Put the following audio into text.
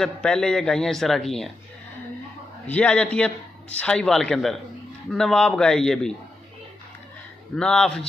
पहले ये गायें इस तरह की हैं। ये आ जाती है साहिवाल के अंदर, नवाब गाय, ये भी नाफ।